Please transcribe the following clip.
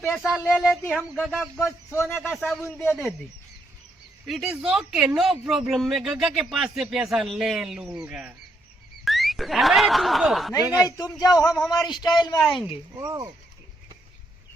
पैसा ले लेती, हम गगा को सोने का साबुन दे देती। It is okay, no problem. मैं गग्गा के पास से पैसा ले लूंगा। आना है तुमको? नहीं नहीं, तुम जाओ, हम हमारी स्टाइल में आएंगे। ओ।